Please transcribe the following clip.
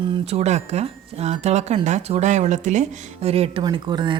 ചൂടാക്കുക. തിളക്കണ്ട, ചൂടായ വെള്ളത്തിൽ ഒരു 8 മണിക്കൂർ നേരം.